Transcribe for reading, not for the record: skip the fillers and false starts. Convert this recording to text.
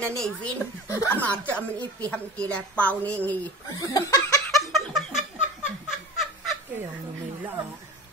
Na nei uvin, ama chu amin ipi ham tile Pauneng hi. Kei jong numei lah a.